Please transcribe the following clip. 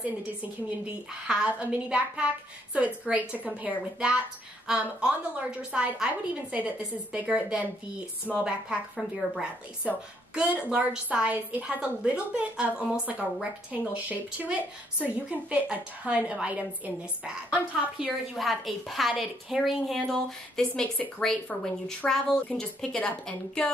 In the Disney community have a mini backpack, so it's great to compare with that. On the larger side, I would even say that this is bigger than the small backpack from Vera Bradley. So good large size. It has a little bit of almost like a rectangle shape to it, so you can fit a ton of items in this bag. On top here, you have a padded carrying handle. This makes it great for when you travel. You can just pick it up and go.